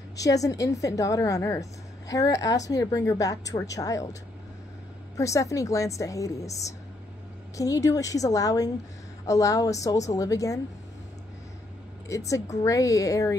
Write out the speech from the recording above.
She has an infant daughter on Earth. Hera asked me to bring her back to her child. Persephone glanced at Hades. Can you do what she's allowing? Allow a soul to live again? It's a gray area.